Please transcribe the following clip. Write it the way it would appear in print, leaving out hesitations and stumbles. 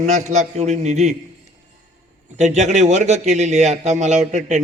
50 लाख एवढी निधी त्यांच्याकडे वर्ग केलेली आहे. आता मला वाटतं.